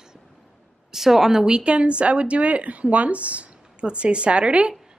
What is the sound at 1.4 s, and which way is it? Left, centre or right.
A woman's voice, right.